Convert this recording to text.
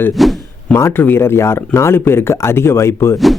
மாற்று வீரர் யார்? 4 பேருக்கு அதிக வாய்ப்பு.